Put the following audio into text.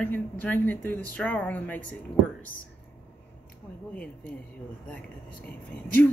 Drinking it through the straw only makes it worse. Well, go ahead and finish yours. I just can't finish. You.